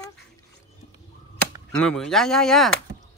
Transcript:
Mơ, mơ, ya, ya, ya.